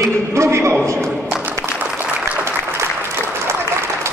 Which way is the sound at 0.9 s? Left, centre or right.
Right.